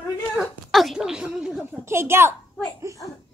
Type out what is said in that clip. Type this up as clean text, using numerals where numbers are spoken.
Okay. Okay, go. Wait.